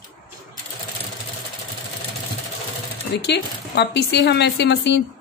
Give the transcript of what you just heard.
देखिए वापिस से हम ऐसे मशीन।